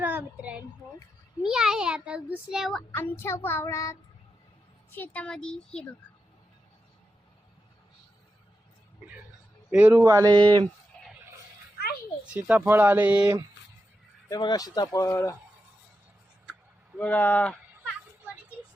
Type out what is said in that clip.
बघा मित्रांनो, मी आहे आता दुसऱ्या आमच्या वावरात, शेतामध्ये. हे बघा. पेरू आले. आहे. सीताफळ आले. हे बघा सीताफळ, हे बघा.